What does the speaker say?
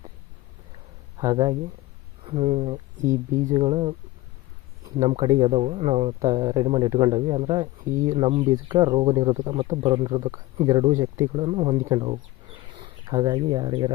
ಹಾಗಾಗಿ ಈ ಬೀಜಗಳು ನಮ್ಮ ಕಡೆಗೆ ಅದಾವು, ನಾವು ರೆಡಿ ಮಾಡಿ ಇಟ್ಕೊಂಡೇವಿ. ಅಂದ್ರೆ ಈ ನಮ್ಮ ಬೀಜಕ್ಕೆ ರೋಗ ನಿರೋಧಕ ಮತ್ತು ಬರ ನಿರೋಧಕ ಎರಡೂ ಶಕ್ತಿಗಳನ್ನು ಹೊಂದ್ಕೊಂಡವು. ಹಾಗಾಗಿ ಯಾರ್ಯಾರ.